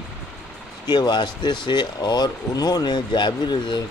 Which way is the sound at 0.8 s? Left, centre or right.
Left.